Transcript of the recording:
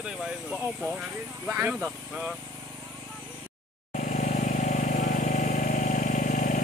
Kok opo? Iwak anu to? Heeh.